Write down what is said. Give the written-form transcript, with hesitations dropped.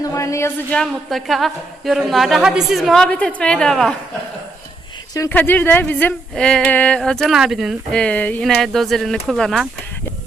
Numaranı yazacağım mutlaka yorumlarda. Hadi siz muhabbet etmeye devam. Şimdi Kadir de bizim Özcan abinin yine dozerini kullanan.